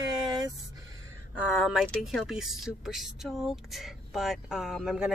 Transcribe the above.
I think he'll be super stoked, but I'm gonna